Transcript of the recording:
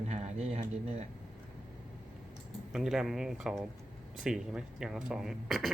ญหาที่ฮาร์ดดิสก์นี่แหละ มันมีแรมเขาสี่ใช่ไหมอย่างละสอง